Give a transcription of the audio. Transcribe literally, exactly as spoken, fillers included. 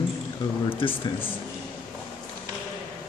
Over distance.